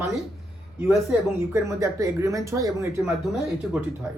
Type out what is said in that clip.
মালি, USA এবং ইউকের মধ্যে একটা এগ্রিমেন্ট হয় এবং এটির মাধ্যমে এটি গঠিত হয়।